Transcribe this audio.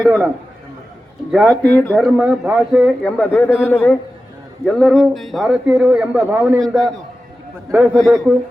ನೀಡೋಣ. ಜಾತಿ, ಧರ್ಮ, ಭಾಷೆ ಎಂಬ ಭೇದವಿಲ್ಲದೆ ಎಲ್ಲರೂ ಭಾರತೀಯರು ಎಂಬ ಭಾವನೆಯಿಂದ ಬೆಳೆಸಬೇಕು.